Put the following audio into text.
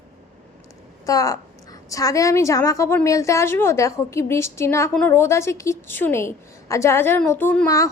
তা ছাদে আমি জামা কাপড় মেলতে আসবো, দেখো কি বৃষ্টি, না কোনো রোদ আছে, কিচ্ছু নেই। আর যারা যারা নতুন মা।